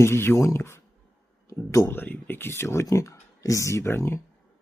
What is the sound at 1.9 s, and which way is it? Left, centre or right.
Speech, left.